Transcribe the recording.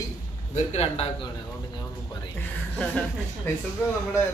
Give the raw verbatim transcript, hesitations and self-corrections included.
ഇവർക്ക് രണ്ടാക്കുവാണ്, അതുകൊണ്ട് ഞാൻ ഒന്നും പറയും. ഫൈസൽ ബ്രോ നമ്മുടെ.